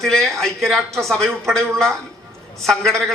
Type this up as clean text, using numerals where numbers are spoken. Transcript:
ഐക്യരാഷ്ട്രസഭയുൾപ്പെടെയുള്ള സംഘടനകൾ.